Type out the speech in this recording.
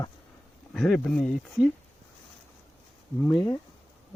Грибниці ми.